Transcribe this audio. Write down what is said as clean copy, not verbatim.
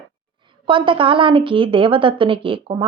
కొంతకాలానికి దేవదత్తునికి